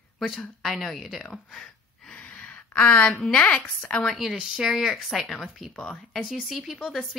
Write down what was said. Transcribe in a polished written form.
which I know you do. Next, I want you to share your excitement with people. As you see people this